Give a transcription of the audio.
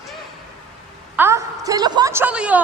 Ah, telefon çalıyor.